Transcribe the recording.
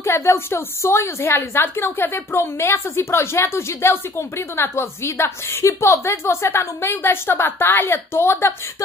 Quer ver os teus sonhos realizados, que não quer ver promessas e projetos de Deus se cumprindo na tua vida. E por vezes você está no meio desta batalha toda,